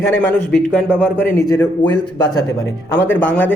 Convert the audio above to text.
এখানে মানুষ বিটকয়েন ব্যবহার করে নিজের ওয়েলথ বাঁচাতে পারে। আমাদের বাংলাদেশ।